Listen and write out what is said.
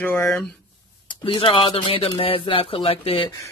Drawer. These are all the random meds that I've collected.